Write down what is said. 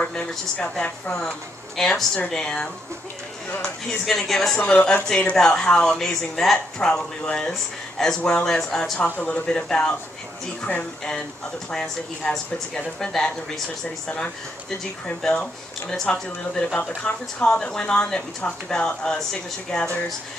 Members just got back from Amsterdam. He's going to give us a little update about how amazing that probably was, as well as talk a little bit about Decrim and other plans that he has put together for that and the research that he's done on the Decrim bill. I'm going to talk to you a little bit about the conference call that went on that we talked about, signature gathers.